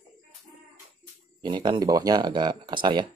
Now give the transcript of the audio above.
Ini kan di bawahnya agak kasar ya.